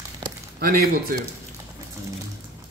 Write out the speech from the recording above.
Unable to.